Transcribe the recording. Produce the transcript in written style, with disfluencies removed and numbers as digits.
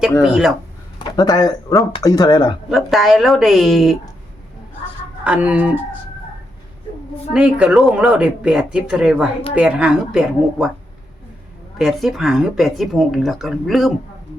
จักปีแล้ว แล้วตายเราอายุเท่าไหร่ล่ะ แล้วตายแล้วได้ อัน ในกะโหลงเราได้80เท่าไหร่วะ85หรือ86วะ85หรือ86นี่ล่ะก็ลืม